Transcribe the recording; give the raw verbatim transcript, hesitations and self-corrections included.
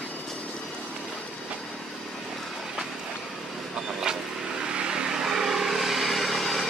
អស់ហើយ។